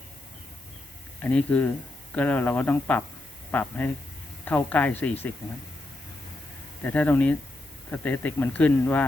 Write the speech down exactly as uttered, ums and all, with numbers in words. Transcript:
อันนี้คือก็เราเราก็ต้องปรับปรับให้เข้าใกล้ สี่สิบ นะครับ แต่ถ้าตรงนี้ static มันขึ้นว่า